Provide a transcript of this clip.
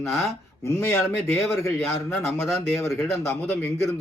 உண்மையாலுமே தேவர்கள் யாருன்னா நம்ம தான் தேவர்கள். அந்த அமுதம் எங்கிருந்து